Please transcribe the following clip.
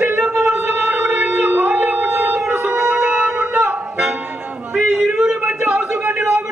చెల్లింపవలసిన వారు భార్య పుత్రులతో సుఖముగా నుండ మీ ఇరువురి మధ్య హౌసుగండిలాగు.